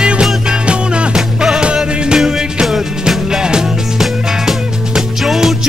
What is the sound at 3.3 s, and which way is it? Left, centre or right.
Music, right.